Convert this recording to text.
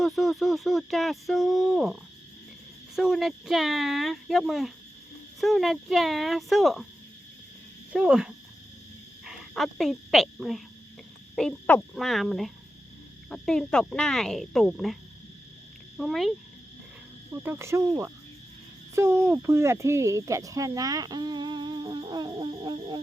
สู้สู้สู้จ้าสู้ สู้นะจ๊ะยกมือ สู้นะจ๊ะสู้ สู้ เอาตีนเตะเลย ตีนตบหน้ามันเลย เอาตีนตบหน้าไอ้ตูบนะ รู้ไหม เราต้องสู้อะ สู้เพื่อที่จะชนะ